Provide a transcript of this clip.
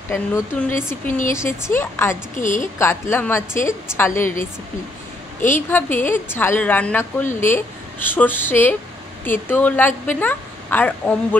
একটা নতুন রেসিপি নিয়ে এসেছি আজকে, কাতলা মাছের ঝালের রেসিপি। এইভাবে ঝাল রান্না করলে সর্ষে তেতেও লাগবে না আর অম্বল।